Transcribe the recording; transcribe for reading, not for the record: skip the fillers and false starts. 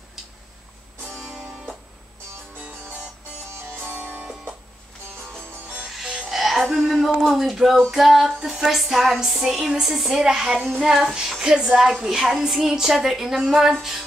I remember when we broke up the first time, saying this is it, I had enough. 'Cause like we hadn't seen each other in a month.